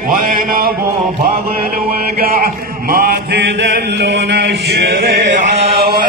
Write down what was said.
وين أبو فاضل وقع ما تدلون الشريعة.